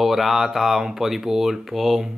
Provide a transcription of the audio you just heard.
Orata, un po' di polpo, un